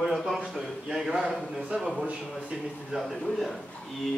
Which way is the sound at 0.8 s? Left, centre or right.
Centre.